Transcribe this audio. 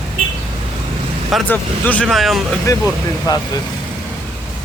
Bardzo duży mają wybór tych warzyw.